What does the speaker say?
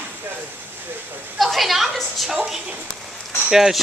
Okay, now I'm just choking. Yeah.